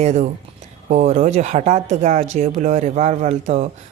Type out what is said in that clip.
లేదు. ఓ రోజు హఠాత్తుగా జేబులో రివాల్వర్తో.